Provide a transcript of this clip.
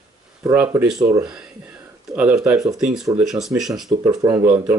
Properties or other types of things for the transmissions to perform well in terms